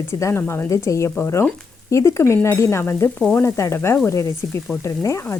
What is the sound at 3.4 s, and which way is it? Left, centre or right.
Frying, left.